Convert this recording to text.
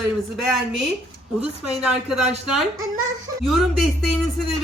Beğenmeyi unutmayın arkadaşlar. Yorum desteğinizi de